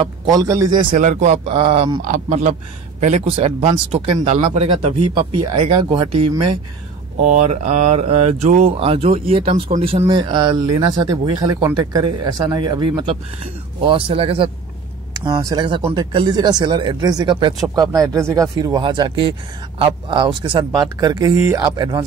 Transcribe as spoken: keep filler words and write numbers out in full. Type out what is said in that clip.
आप कॉल कर लीजिए सेलर को। आप आप मतलब पहले कुछ एडवांस टोकन डालना पड़ेगा तभी पपी आएगा गुवाहाटी में। और, और जो जो ये टर्म्स कंडीशन में लेना चाहते वही खाली कांटेक्ट करे, ऐसा नहीं अभी मतलब। और सेलर के साथ सेलर के साथ कांटेक्ट कर लीजिएगा, सेलर एड्रेस देगा, पेट शॉप का अपना एड्रेस देगा, फिर वहाँ जाके आप उसके साथ बात करके ही आप एडवांस।